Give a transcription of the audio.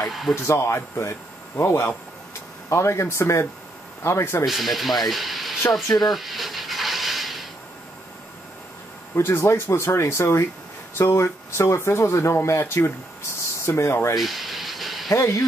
Which is odd, but oh well. I'll make him submit. I'll make somebody submit to my sharpshooter. Which his legs was hurting, so if this was a normal match, he would submit already. Hey, you.